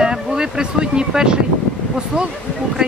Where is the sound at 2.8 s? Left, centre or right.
Centre.